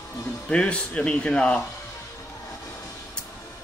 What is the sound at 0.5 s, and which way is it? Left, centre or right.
Speech, centre.